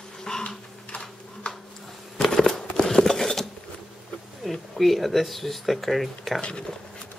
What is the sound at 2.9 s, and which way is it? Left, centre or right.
Mechanisms, centre.